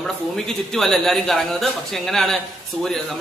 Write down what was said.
നമ്മുടെ ഭൂമിക്ക് ചുറ്റുമല്ല എല്ലാവരും കറങ്ങുന്നത്. പക്ഷെ എങ്ങനെയാണ് സൂര്യൻ?